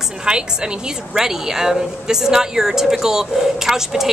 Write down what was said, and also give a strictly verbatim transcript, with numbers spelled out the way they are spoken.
And hikes. I mean, he's ready. Um, this is not your typical couch potato.